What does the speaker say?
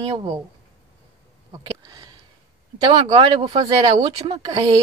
Eu vou, ok? Então, agora eu vou fazer a última carreira.